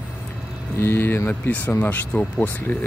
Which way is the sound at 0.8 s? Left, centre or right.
Left.